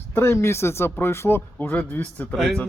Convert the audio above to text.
3 місяці пройшло, вже 230.